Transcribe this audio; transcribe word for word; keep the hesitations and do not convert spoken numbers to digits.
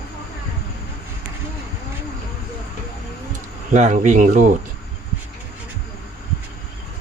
ล่างวิ่งลูด